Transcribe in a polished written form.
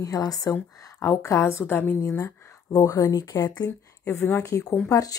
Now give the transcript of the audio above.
Em relação ao caso da menina Lohane Ketlen, eu venho aqui compartilhar.